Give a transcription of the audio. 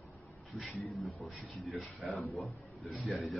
تووشی نەخۆشیی درێژخایەن بووە لە ژیانیدا.